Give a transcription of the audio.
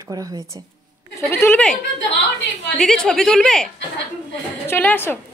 করা হয়েছে। ছবি তুলবে দিদি? ছবি তুলবে? চলে আসো।